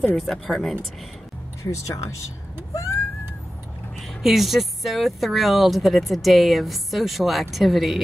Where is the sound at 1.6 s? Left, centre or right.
Left.